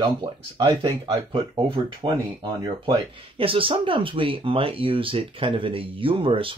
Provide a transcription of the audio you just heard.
Dumplings. I think I put over 20 on your plate. Yeah, so sometimes we might use it kind of in a humorous